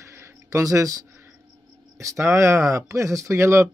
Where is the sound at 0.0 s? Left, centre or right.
Right.